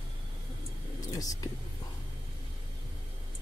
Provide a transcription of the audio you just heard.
Escape.